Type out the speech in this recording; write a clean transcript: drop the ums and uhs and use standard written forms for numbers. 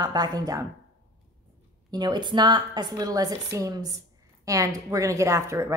Not backing down. You know, it's not as little as it seems, and we're going to get after it right.